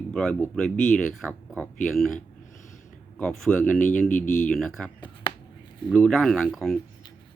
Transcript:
รอยบุบรอยบี้เลยครับ ขอบเฟืองนะ ขอบเฟืองอันนี้ยังดีๆอยู่นะครับ ดูด้านหลังของ